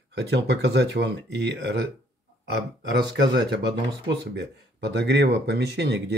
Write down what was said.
Хотел показать вам и рассказать об одном способе подогрева помещения, где